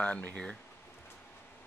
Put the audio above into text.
Behind me here.